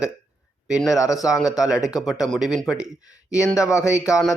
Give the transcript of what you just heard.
பின்னர் அரசாங்கத்தால் எடுக்கப்பட்ட முடிவின்படி இந்த வகைக்கான